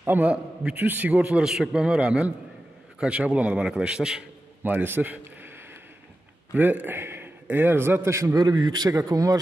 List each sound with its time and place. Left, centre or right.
0.0 s a man's voice: right
1.4 s a man's voice: centre
4.6 s a man's voice: right
6.5 s a man's voice: right
8.4 s speech: right